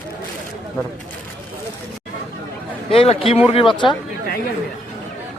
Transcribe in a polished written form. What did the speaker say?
ধরো। এইগুলা কি মুরগির বাচ্চা? টাইগার।